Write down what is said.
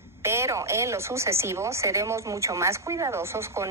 Pero en lo sucesivo seremos mucho más cuidadosos con